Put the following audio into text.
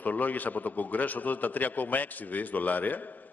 Κοστολόγησε από το Κογκρέσο τότε τα 3,6 δις δολάρια.